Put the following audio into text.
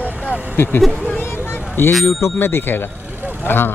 ये यूट्यूब में दिखेगा। हाँ।